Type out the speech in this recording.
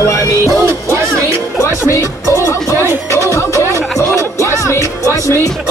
Watch me, ooh, watch me, watch me, ooh, ooh, ooh, ooh, ooh, watch me, watch me.